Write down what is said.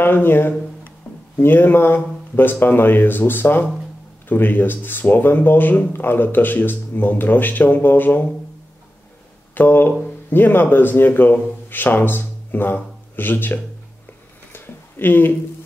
Nie ma bez Pana Jezusa, który jest Słowem Bożym, ale też jest mądrością Bożą, to nie ma bez Niego szans na życie. I